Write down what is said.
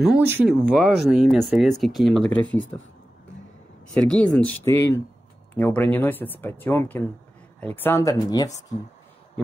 Но очень важное имя советских кинематографистов. Сергей Эйзенштейн, его броненосец Потемкин, Александр Невский.